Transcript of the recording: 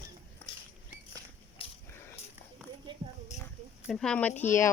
เพิ่นพามาเที่ยว